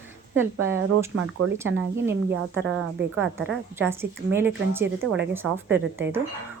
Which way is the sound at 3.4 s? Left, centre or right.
Centre.